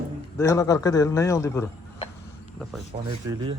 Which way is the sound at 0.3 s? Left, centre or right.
Centre.